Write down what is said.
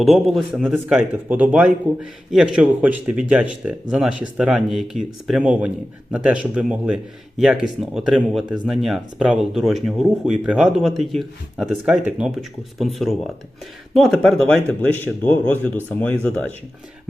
Сподобалося, натискайте вподобайку. І якщо ви хочете віддячити за наші старання, які спрямовані на те, щоб ви могли якісно отримувати знання з правил дорожнього руху і пригадувати їх, натискайте кнопочку «Спонсорувати». Ну а тепер давайте ближче до розгляду самої задачі.